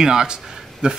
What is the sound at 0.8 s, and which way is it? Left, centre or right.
Speech, right.